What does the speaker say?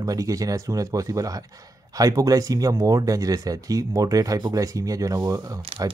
Medication as soon as possible. Hypoglycaemia more dangerous है, ठीक। Moderate hypoglycaemia जो है ना वो।